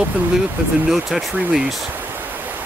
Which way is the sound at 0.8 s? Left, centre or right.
Centre.